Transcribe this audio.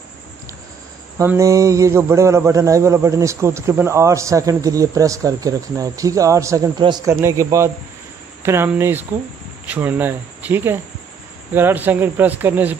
हमने ये जो बड़े वाला बटन, आई वाला बटन, इसको तकरीबन 8 सेकंड के लिए प्रेस करके रखना है, ठीक है। 8 सेकंड प्रेस करने के बाद फिर हमने इसको छोड़ना है, ठीक है। अगर 8 सेकंड प्रेस करने से